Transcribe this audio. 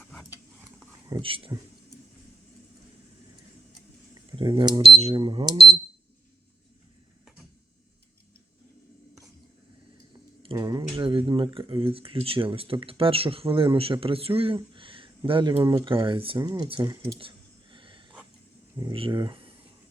Бачите. Перейдемо в режим гамма. О, ну вже відключилось. Тобто першу хвилину ще працює, далі вимикається. Ну, це тут вже.